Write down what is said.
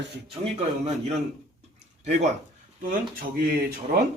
전기과에 오면 이런 배관 또는 저기 저런.